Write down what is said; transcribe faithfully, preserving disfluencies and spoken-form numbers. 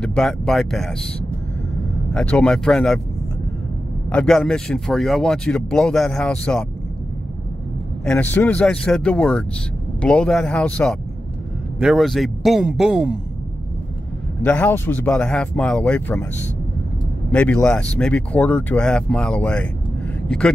To by- bypass. I told my friend, I've, I've got a mission for you. I want you to blow that house up. And as soon as I said the words, blow that house up, there was a boom, boom. The house was about a half mile away from us. Maybe less, maybe a quarter to a half mile away. You couldn't